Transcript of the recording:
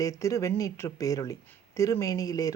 திருவெண்ணீற்றுப் பேரொளி. திருமேனியிலே.